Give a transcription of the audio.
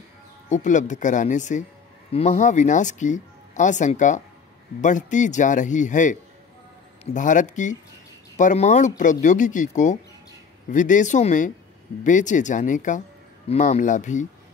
उपलब्ध कराने से महाविनाश की आशंका बढ़ती जा रही है। भारत की परमाणु प्रौद्योगिकी को विदेशों में बेचे जाने का मामला भी।